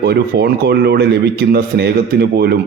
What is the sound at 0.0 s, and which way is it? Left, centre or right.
A man's voice, right.